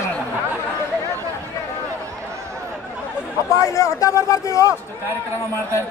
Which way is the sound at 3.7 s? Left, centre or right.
Left.